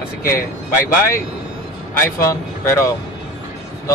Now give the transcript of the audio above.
Así que bye bye iPhone, pero no.